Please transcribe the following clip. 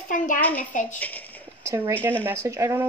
Send down a message. To write down a message? I don't know.